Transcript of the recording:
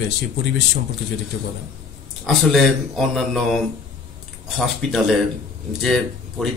সেই পরিবেশ সম্পর্কে যদি একটু বলেন। আসলে অন্যান্য হসপিটালে যে পরিবেশ।